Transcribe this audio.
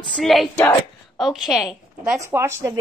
Later. Okay, let's watch the video.